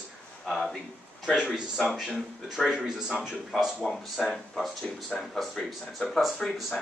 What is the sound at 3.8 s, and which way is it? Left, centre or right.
Speech, centre.